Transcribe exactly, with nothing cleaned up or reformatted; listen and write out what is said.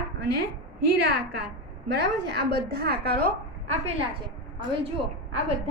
અને હીરા આકાર, બરાબર છે? આ બધા આકારો આપેલા છે. હવે જુઓ, આ બધા.